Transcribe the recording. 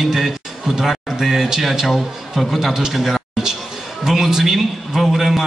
Cu drag de ceea ce au făcut atunci când erau mici. Vă mulțumim, vă urăm.